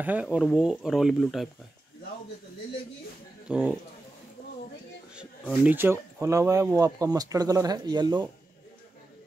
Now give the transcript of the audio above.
है और वो royal blue type का है। तो नीचे खोला हुआ है वो आपका मस्टर्ड कलर है, येलो।